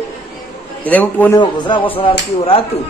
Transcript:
ये देखो कोने में घुस रहा, वो शरारती हो रहा है तू।